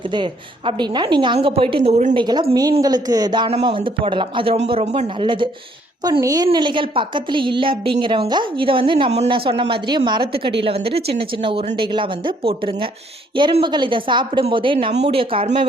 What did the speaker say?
இருக்குது அப்படின்னா நீங்கள் அங்கே போயிட்டு இந்த உருண்டைகளை மீன்களுக்கு தானமாக வந்து போடலாம். அது ரொம்ப ரொம்ப நல்லது. இப்போ நீர்நிலைகள் பக்கத்தில் இல்லை அப்படிங்கிறவங்க இதை வந்து நான் முன்ன சொன்ன மாதிரியே மரத்துக்கடியில் வந்துட்டு சின்ன சின்ன உருண்டைகளாக வந்து போட்டுருங்க. எறும்புகள் இதை சாப்பிடும்போதே நம்முடைய கர்ம.